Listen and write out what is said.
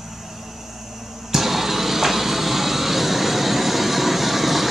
(no speech)